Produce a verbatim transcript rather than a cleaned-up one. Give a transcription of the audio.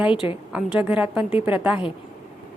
घ्यायचे. आमच्या घरात पण ती प्रथा आहे.